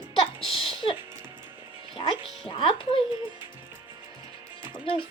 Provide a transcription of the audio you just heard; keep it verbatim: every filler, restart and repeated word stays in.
Та що? Як я проїхав? Я не